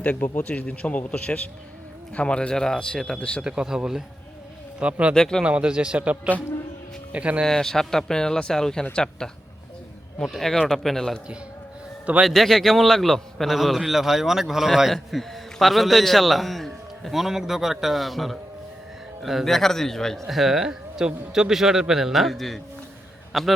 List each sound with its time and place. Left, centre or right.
0.0 s speech: left
3.4 s a man's voice: centre
4.8 s a man's voice: right
5.1 s speech: centre
5.4 s a man's voice: centre
7.4 s a man's voice: centre
12.2 s a man's voice: centre
20.2 s a man's voice: centre